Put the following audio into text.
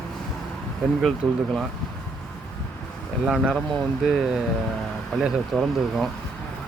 பெண்கள் தொழுதுக்கலாம். எல்லா நேரமும் வந்து பள்ளிவாசல் திறந்துருக்கும்.